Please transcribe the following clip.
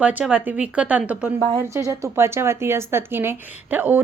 तुपाच्या वाती विकत आणतो, पण बाहेरच्या ज्या तुपाच्या वाती असतात की नाही त्या.